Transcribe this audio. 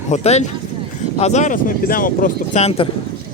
Готель. А зараз ми підемо просто в центр.